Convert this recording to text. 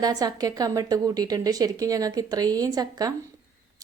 ആ ചക്കയൊക്കെ അമ്മ ഇട്ട് കൂട്ടിയിട്ടുണ്ട്. ശരിക്കും ഞങ്ങൾക്ക് ഇത്രയും ചക്ക.